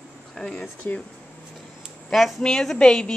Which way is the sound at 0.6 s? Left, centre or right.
Left.